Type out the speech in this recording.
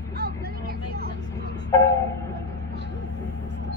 Oh, maybe that's.